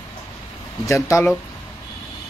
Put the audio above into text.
जनता लोग।